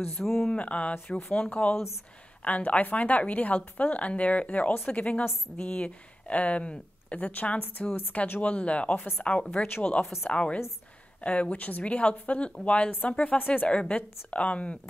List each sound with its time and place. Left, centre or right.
0.2 s speech: centre
0.5 s a woman's voice: left